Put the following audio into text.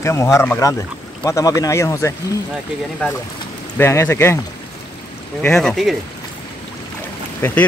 Qué mojarra más grande. ¿Cuántas más vienen ahí, don José? No, aquí vienen varias. Vean ese, ¿qué es? ¿Qué es eso? Pez tigre. Pez tigre.